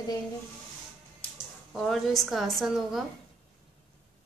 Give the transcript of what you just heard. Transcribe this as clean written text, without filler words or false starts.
देंगे। और जो इसका आसन होगा।